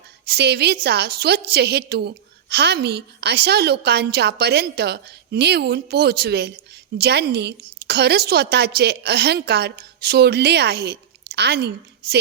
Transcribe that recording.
सेवेचा स्वच्छ हेतू हा मी अशा लोकांच्यापर्यंत नेऊन पोहोचवेल ज्यांनी खरंच स्वतःचे अहंकार सोडले आहेत आणि.